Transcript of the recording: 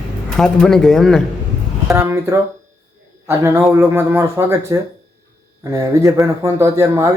હાથ બની ગયો એમને. રામ મિત્રો, આજના નવા બ્લોગમાં તમારું સ્વાગત છે. અને વિજયભાઈનો ફોન તો અત્યારમાં આવી.